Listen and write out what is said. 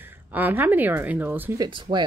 How many are in those? You get 12.